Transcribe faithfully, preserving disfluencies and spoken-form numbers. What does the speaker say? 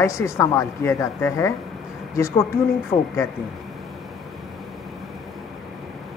इस्तेमाल किया जाता है जिसको ट्यूनिंग फोर्क कहते हैं।